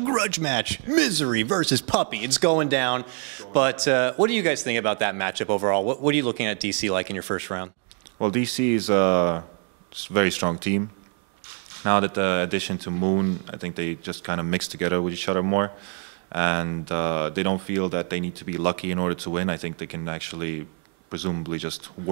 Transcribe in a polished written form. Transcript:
Grudge match, Misery versus Puppey. It's going down. But what do you guys think about that matchup overall? What are you looking at DC like in your first round? Well, DC is a very strong team. Now that the addition to Moon, I think they just kind of mix together with each other more. And they don't feel that they need to be lucky in order to win. I think they can actually presumably just work.